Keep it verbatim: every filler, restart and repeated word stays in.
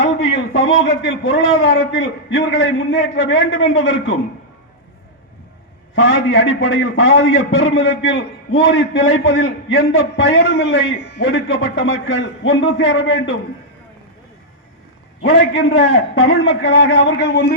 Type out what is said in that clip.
கல்வியில், சமூகத்தில், பொருளாதாரத்தில் இவர்களை முன்னேற்ற வேண்டும் என்பதற்கும், சாதி அடிப்படையில் சாதிய பெருமிதத்தில் ஊறி திளைப்பதில் எந்த பயனும் இல்லை. ஒடுக்கப்பட்ட மக்கள் ஒன்று சேர வேண்டும். உழைக்கின்ற தமிழ் மக்களாக அவர்கள் ஒன்று.